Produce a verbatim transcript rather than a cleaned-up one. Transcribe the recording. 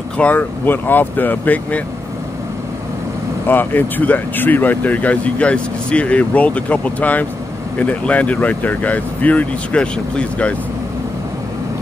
Car went off the embankment uh, into that tree right there, guys. You guys can see it, it rolled a couple times and it landed right there, guys. Viewer discretion, please, guys.